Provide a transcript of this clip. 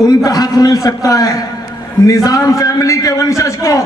उनका हक मिल सकता है। निजाम फैमिली के वंशज को।